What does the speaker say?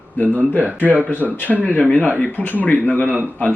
넣는데 주의할 것은 천일염이나 이 불순물이 있는 거는 안.